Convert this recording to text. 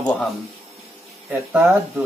বহাম। এটা।